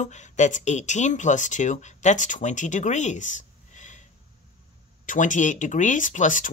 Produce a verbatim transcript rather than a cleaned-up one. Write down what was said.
That's eighteen plus two, that's twenty degrees. twenty-eight degrees plus